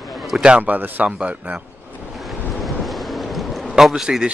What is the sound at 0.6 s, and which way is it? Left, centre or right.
Speech, right.